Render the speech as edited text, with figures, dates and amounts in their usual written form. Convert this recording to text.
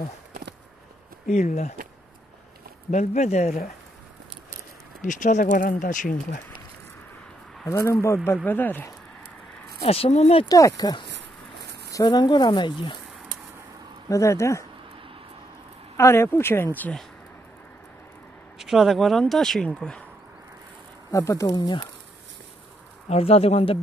Il belvedere di strada 45. Guardate un po' il belvedere. E se mi metto ecco, si vede ancora meglio. Vedete? Area Fucense, strada 45, la Petugna. Guardate quanto è